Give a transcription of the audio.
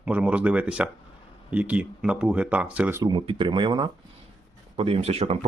Можемо роздивитися, які напруги та сили струму підтримує вона. Подивимося, що там.